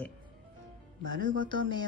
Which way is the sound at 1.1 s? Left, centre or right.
Right.